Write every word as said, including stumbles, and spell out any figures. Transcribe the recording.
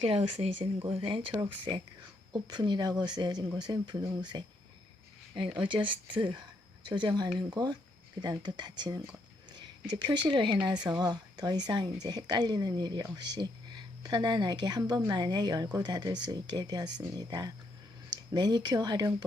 이라고 쓰여진 곳엔 초록색, 오픈이라고 쓰여진 곳엔 분홍색, adjust 조정하는 곳, 그 다음 또 닫히는 곳. 이제 표시를 해놔서 더 이상 이제 헷갈리는 일이 없이 편안하게 한 번만에 열고 닫을 수 있게 되었습니다. 매니큐어 활용법.